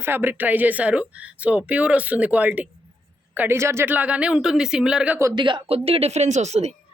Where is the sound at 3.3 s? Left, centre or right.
Right.